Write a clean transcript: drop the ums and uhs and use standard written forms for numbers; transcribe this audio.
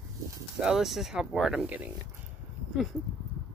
So this is how bored I'm getting now.